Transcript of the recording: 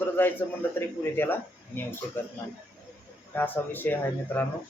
जायचं म्हणलं तरी कुणी त्याला नेऊ शकत नाही. हा असा विषय आहे मित्रांनो.